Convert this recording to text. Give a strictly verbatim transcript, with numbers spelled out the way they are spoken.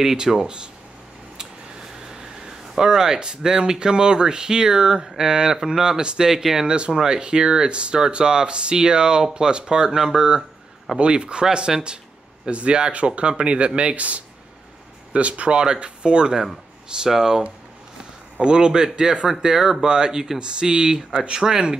D Tools. All right, then we come over here, and if I'm not mistaken, this one right here, it starts off C L plus part number. I believe Crescent is the actual company that makes this product for them. So a little bit different there, but you can see a trend.